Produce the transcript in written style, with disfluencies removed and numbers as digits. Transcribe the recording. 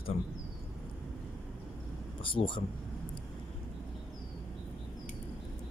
Там, по слухам.